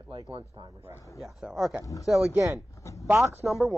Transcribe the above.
Like lunchtime or something. Yeah, so, okay. So again, box number 1.